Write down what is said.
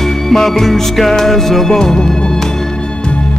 My blue skies above.